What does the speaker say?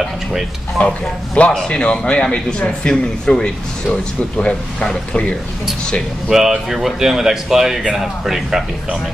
Much weight. Okay. Plus, you know, I may do some filming through it, so it's good to have kind of a clear sail. Well, if you're dealing with X-Ply, you're going to have pretty crappy filming.